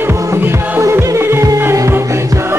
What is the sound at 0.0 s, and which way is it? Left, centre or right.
Music, right.